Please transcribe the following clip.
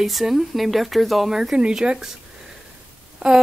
Tyson, named after the All-American Rejects.